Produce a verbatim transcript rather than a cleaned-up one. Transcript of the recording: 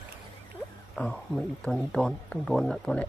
เอาไม่ตัวนี้โดนต้องโดนละตัวเนี้ย